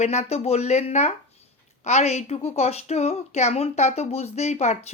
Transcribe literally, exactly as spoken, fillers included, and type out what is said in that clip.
না তো বললেন না। আর এইটুকু কষ্ট কেমন তা তো বুঝতেই পারছ।